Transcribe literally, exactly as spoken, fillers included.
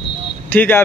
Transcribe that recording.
ठीक है।